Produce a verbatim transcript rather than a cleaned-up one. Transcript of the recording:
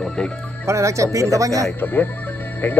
Ổn định. Con này đang chạy pin các bác nhé. Cho biết.